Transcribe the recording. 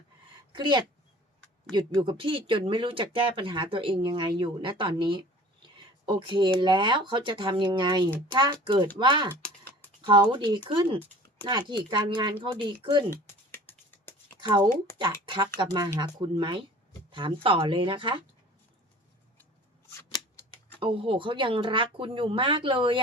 เครียด หยุดอยู่กับที่จนไม่รู้จะแก้ปัญหาตัวเองยังไงอยู่นะตอนนี้ โอเคแล้วเขาจะทำยังไง ถ้าเกิดว่าเขาดีขึ้น หน้าที่การงานเขาดีขึ้น เขาจะทักกลับมาหาคุณไหม ถามต่อเลยนะคะ โอ้โห เขายังรักคุณอยู่มากเลย